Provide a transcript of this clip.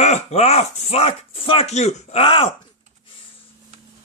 Ah, fuck! Fuck you! Ah!